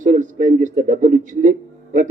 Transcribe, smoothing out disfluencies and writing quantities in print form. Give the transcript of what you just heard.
Insurance claim చేస్తే డబ్బులు ఇచ్చింది. ప్రతి